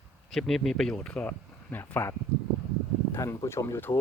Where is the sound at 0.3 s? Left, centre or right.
Centre; by 1.8 s left.